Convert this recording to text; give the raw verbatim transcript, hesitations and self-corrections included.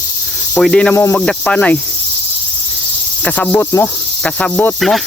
Pwede na mo magdakpanay. Kasabot mo, kasabot mo.